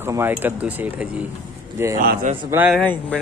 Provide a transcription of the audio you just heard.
हमारे कद्दू सेठ है जी, जय। हाँ, बनाए रखा।